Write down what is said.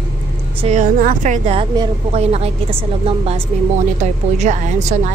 So yun, after that, meron po kayo nakikita sa loob ng bus, may monitor po dyan. So